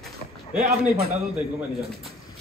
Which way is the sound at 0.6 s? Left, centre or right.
Right.